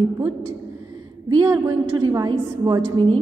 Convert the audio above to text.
Put. We are going to revise word meaning.